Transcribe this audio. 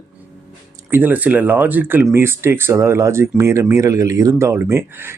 இதில் சில logical mistakes, அதாவது லாஜிக் மீறல்கள் இருந்தாலுமே.